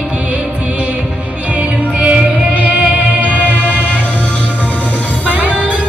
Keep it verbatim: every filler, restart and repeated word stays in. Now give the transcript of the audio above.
Тек елімде. Байлығың.